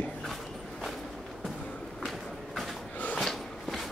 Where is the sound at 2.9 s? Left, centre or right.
Left.